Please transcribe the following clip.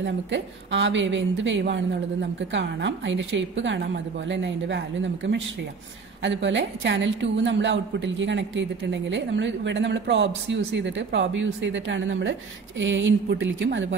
നമുക്ക് ആ വേവ് എന്ത് വേവ് ആണെന്നുള്ളത് നമുക്ക് കാണാം, അതിന്റെ ഷേപ്പ് കാണാം, അതുപോലെ തന്നെ അതിന്റെ വാല്യൂ നമുക്ക് മെഷർ ചെയ്യാം. അതുപോലെ ചാനൽ 2 നമ്മൾ ഔട്ട്പുട്ടിലേക്ക് കണക്ട് ചെയ്തിട്ടുണ്ടെങ്കിൽ നമ്മൾ ഇവിടെ പ്രോബ് യൂസ് ചെയ്തിട്ടാണ് നമ്മൾ ഇൻപുട്ടിലേക്കും അതുപോലെ.